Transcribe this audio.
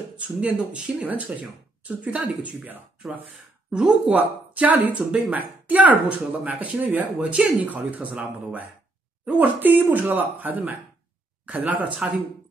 纯电动新能源车型，这是最大的一个区别了，是吧？如果家里准备买第二部车子，买个新能源，我建议你考虑特斯拉 Model Y。如果是第一部车子，还是买凯迪拉克 XT5。